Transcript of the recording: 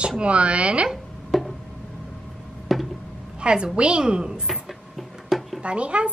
One has wings. Bunny has